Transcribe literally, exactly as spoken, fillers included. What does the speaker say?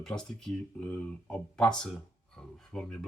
Plastiki, y, pasy w formie.